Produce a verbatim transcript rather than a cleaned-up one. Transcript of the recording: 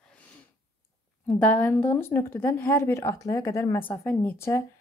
Dayandığınız nöqtədən hər bir atlıya qədər məsafə neçə